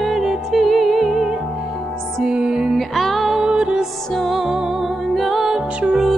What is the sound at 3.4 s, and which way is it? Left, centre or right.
Music, right.